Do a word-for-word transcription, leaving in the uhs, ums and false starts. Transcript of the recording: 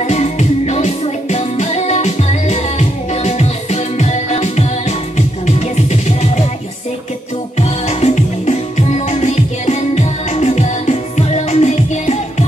No soy tan mala, mala. Yo no soy mala, mala. Cambié esa cara, yo sé que tú pa' ti, tú no me quieres nada, solo me quieres.